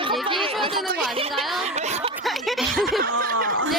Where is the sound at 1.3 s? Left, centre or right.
Centre.